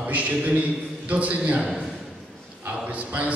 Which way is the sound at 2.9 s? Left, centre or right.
Right.